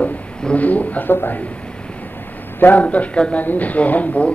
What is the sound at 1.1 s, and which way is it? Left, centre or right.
Speech, left.